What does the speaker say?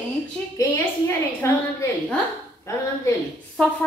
Quem é esse gerente? Fala o nome dele. Hã? Fala o nome dele. Só.